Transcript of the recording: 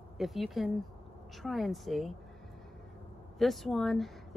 If you can try and see, this one,